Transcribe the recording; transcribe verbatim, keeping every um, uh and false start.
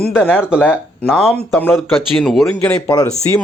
இந்த நேரத்தில் நாம் தமிழர் கட்சியின் ஒருங்கிணைப்பாளர் சீமான்.